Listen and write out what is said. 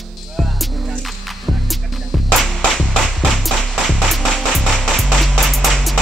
Wah, dekat.